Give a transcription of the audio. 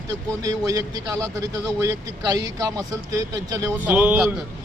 ते कोणी वैयक्तिक आला तरी त्याचं वैयक्तिक काहीही काम असेल ते त्यांच्या लेवलला होऊन जातं.